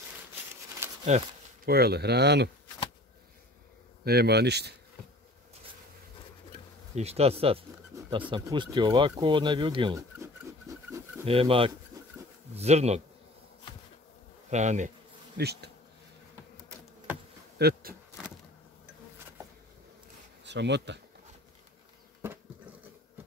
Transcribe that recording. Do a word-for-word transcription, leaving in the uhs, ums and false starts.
Evo, pojele hranu. Nema ništa. I šta sad? Da sam pustio ovako, ona bi uginula. Nema zrno hrane. Ništa. Eto. Sramota.